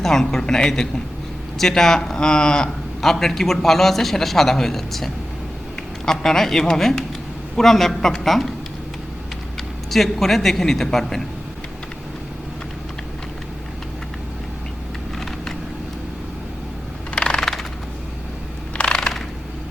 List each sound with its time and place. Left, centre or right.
0.0 s a man's voice: centre
9.9 s a man's voice: centre
17.2 s typing: centre
18.8 s a sound: centre